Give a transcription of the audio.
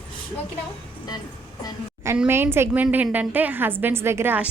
ఓకేనా? And main segment ఏంటంటే husbands దగ్గర.